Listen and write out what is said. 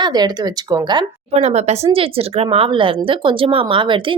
அதை எடுத்து வச்சுக்கோங்க. இப்போ நம்ம பிசைஞ்சு வச்சிருக்கிற மாவுல இருந்து கொஞ்சமாக மாவு எடுத்து